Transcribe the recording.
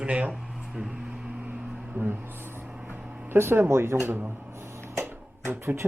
주네요. 됐어요, 뭐 이 정도면. 뭐 좋지.